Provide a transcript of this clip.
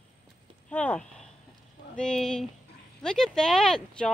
Huh. Look at that,